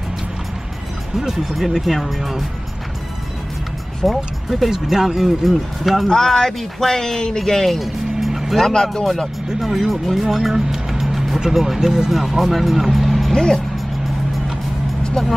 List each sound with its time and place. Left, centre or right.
1.3 s speech: centre
4.0 s speech: centre
4.6 s speech: centre
6.0 s speech: centre
8.3 s music: centre
8.6 s speech: centre
10.1 s music: centre
11.6 s speech: centre
12.1 s speech: centre
13.3 s speech: centre
15.2 s speech: centre